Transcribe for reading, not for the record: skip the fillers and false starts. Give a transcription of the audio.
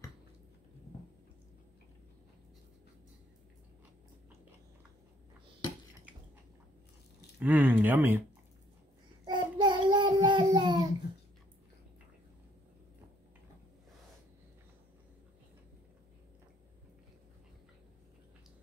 Mmm, yummy.